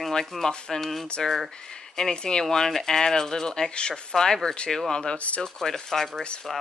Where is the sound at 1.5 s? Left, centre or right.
Left.